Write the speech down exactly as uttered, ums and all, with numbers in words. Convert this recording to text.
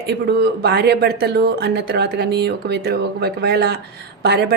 ఇప్పుడు భార్యాభర్తలు అన్న తర్వాత కానీ, ఒకవేళ ఒకవేళ భార్యాభర్తలు.